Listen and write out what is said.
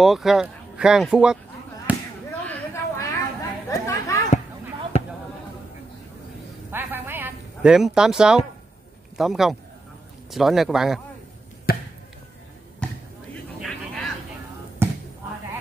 Khang Phú Quốc. Điểm 86 80. Xin lỗi nè các bạn à.